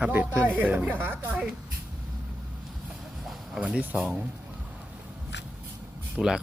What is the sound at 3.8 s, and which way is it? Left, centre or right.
Speech, right.